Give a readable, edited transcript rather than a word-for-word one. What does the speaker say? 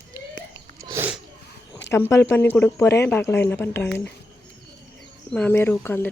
Compel பண்ணி கொடுக்க போகிறேன். பார்க்கலாம் என்ன பண்ணுறாங்கன்னு. மாமியார் உட்காந்து.